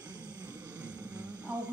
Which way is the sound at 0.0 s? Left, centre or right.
Centre.